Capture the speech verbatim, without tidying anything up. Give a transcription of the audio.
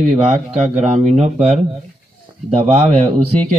विभाग का ग्रामीणों पर दबाव है, उसी के।